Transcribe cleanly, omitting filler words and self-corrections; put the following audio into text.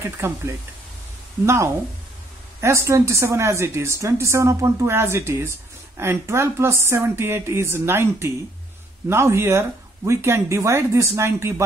Complete. Now S27 as it is, 27 upon 2 as it is, and 12 plus 78 is 90. Now here we can divide this 90 by